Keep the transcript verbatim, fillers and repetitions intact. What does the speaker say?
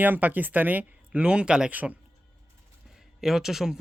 Pakistani loan collection. এ হচ্ছে সম্পূর্ণ।